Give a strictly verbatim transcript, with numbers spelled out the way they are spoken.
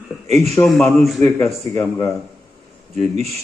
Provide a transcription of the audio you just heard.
এইসব মানুষদের কাছ থেকে আমরা যে।